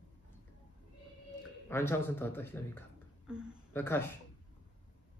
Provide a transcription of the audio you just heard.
አንቺ አሁን ስንት አወጣሽ ለ makeup በ cash?